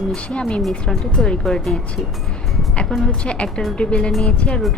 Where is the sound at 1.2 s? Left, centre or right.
Centre.